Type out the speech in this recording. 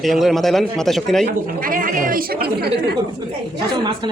এই আঙ্গুলের মাথায় লান, মাথায় শক্তি নাই। আগে আগে ওই।